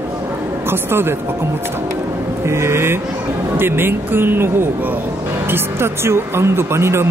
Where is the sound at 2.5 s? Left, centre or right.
Right.